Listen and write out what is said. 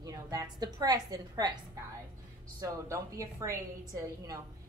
You know, that's the press and press, guys. So don't be afraid to, you know,